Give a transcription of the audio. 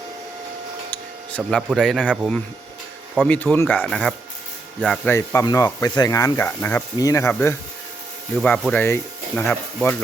สำหรับผู้ใดนะครับผม พอมีทุนกะนะครับ อยากได้ปั๊มนอกไปใช้งานกะนะครับ มีนะครับเด้อ หรือว่าผู้ใดนะครับบ่